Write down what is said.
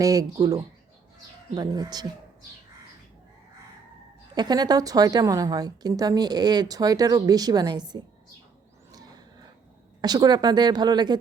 অনেকগুলো বানিয়েছি। এখানে তাও 6টা মনে হয়, কিন্তু আমি 6টারও বেশি বানাইছি। আশা করি আপনাদের ভালো লেগেছে।